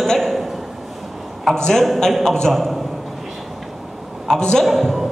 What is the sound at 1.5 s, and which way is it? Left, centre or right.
A man's voice, centre.